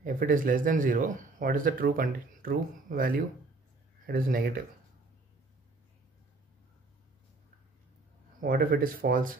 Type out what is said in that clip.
If it is less than 0, what is the true value? It is negative. What if it is false?